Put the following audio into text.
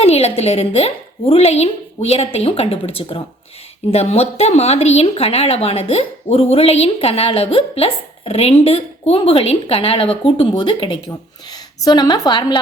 நீளத்திலிருந்து உருளையின் உயரத்தையும் கண்டுபிடிச்சுக்கிறோம். இந்த மொத்த மாதிரியின் கன அளவானது ஒரு உருளையின் கன அளவு ப்ளஸ் 2 கூம்புகளின் கன அளவை கூட்டும்போது கிடைக்கும். ஸோ நம்ம ஃபார்முலா.